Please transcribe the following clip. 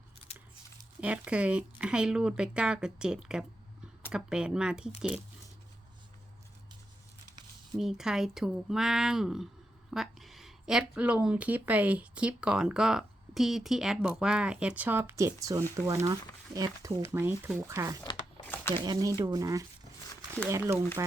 แอดเคยให้รูดไป9กับ7กับ8มาที่7มีใครถูกมั่งว่า แอดลงคลิปไปคลิปก่อนก็ที่แอดบอกว่าแอดชอบ7ส่วนตัวเนาะแอดถูกไหมถูกค่ะ เดี๋ยวแอดให้ดูนะ ที่แอดลงไป